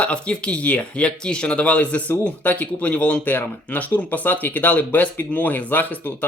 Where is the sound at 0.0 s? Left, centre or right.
Centre.